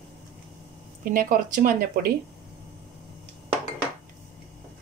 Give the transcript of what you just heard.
പിന്നെ കുറച്ച് മഞ്ഞൾപ്പൊടി.